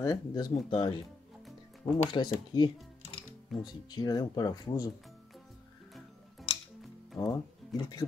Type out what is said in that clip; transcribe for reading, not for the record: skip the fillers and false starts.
Né? Desmontagem. Vou mostrar isso aqui. Como se tira, né? Um parafuso. Ó, ele fica.